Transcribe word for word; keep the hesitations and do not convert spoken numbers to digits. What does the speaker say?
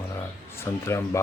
Santaram.